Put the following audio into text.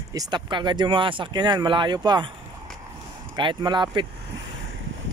Stop kagad yung mga sakyanan, malayo pa. Kahit malapit.